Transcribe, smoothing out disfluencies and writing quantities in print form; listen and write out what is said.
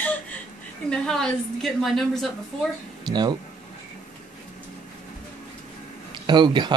You know how I was getting my numbers up before? Nope. Oh, God.